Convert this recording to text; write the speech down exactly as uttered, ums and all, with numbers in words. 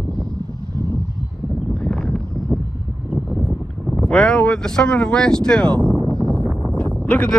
Well, with the summit of West Hill. Look at the